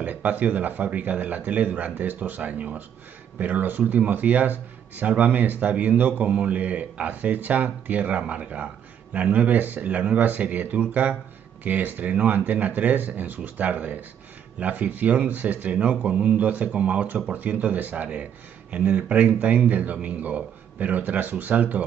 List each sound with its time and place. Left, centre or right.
0.0 s speech: right
6.2 s speech: right